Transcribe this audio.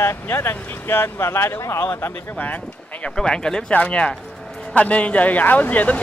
Nhớ đăng ký kênh và like để ủng hộ và tạm biệt các bạn. Hẹn gặp các bạn clip sau nha. Thanh niên giờ gã bánh xe tính.